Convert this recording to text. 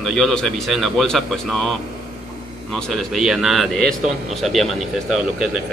Cuando yo los revisé en la bolsa, pues no se les veía nada de esto, no se había manifestado lo que es la enfermedad.